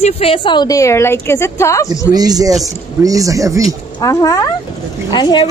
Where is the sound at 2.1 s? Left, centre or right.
Centre.